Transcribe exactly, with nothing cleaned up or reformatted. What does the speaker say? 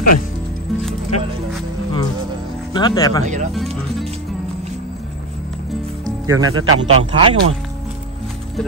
Ừ. Nó hết đẹp rồi. Ừ. Vườn này ta trồng toàn thái không à.